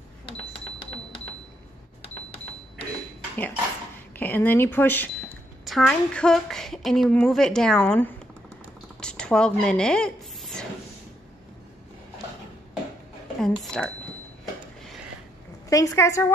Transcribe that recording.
Yes. Okay, and then you push time cook and you move it down to 12 minutes and start. Thanks guys for watching.